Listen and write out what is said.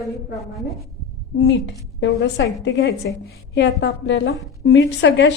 चवीप्रमाणे मीठ, एवढं साहित्य घ्यायचं आहे. हे आता आपल्याला मीठ सगळ्या.